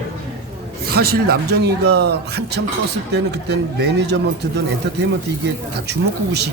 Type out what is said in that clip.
사실 남정희가 한참 떴을 때는 그때는 매니저먼트든 엔터테인먼트 이게 다 주먹구구.